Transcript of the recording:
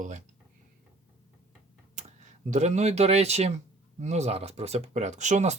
Ну і до речі, ну зараз про все по порядку. Що у нас?